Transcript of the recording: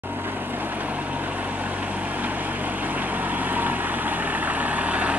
(no speech)